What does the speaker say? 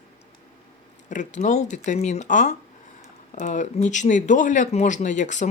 Ретинол, вітамін А. Нічний догляд можна як.